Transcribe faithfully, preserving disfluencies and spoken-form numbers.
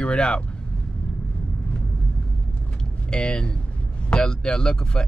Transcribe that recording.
It out. And they're, they're looking for